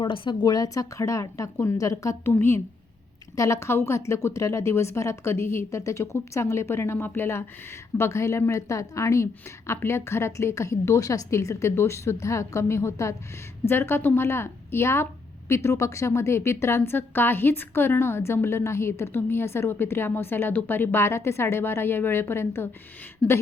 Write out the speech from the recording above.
थोडासा गुळाचा खडा टाकून जर का तुम्ही त्याला खाऊ घातलं कुत्र्याला दिवसभरात कधीही, तर त्याचे खूप चांगले परिणाम आपल्याला बघायला मिळतात आणि आपल्या घरातले काही दोष असतील तर ते दोषसुद्धा कमी होतात. जर का तुम्हाला या पितृपक्षामध्ये पितरांचं काहीच करणं जमलं नाही तर तुम्ही या सर्व पितरी अमावस्याला दुपारी 12 ते 12:30 या वेळेपर्यंत दही.